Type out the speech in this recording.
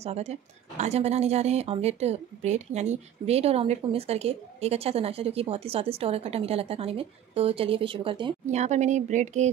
स्वागत है। आज हम बनाने जा रहे हैं ऑमलेट ब्रेड, यानी ब्रेड और ऑमलेट को मिक्स करके एक अच्छा सा नाश्ता जो कि बहुत ही स्वादिष्ट और खट्टा मीठा लगता है खाने में। तो चलिए फिर शुरू करते हैं। यहाँ पर मैंने ब्रेड के